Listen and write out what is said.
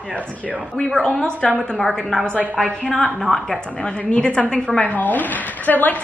Yeah, it's cute. We were almost done with the market and I was like, I cannot not get something. Like I needed something for my home because I like